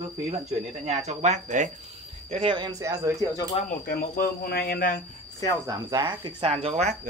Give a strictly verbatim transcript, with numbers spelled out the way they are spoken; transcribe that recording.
Cước phí vận chuyển đến tận nhà cho các bác. Đấy. Tiếp theo em sẽ giới thiệu cho các bác một cái mẫu bơm hôm nay em đang sale giảm giá kịch sàn cho các bác.